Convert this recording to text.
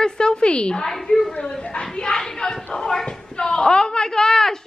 Where's Sophie? I do really bad. You had to go to the horse stall. Oh my gosh.